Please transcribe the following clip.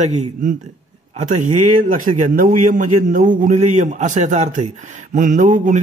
जागी आता हे लक्षात घ्या, 9m म्हणजे 9 गुणिले m असा याचा अर्थ आहे. मग 9 गुणिले.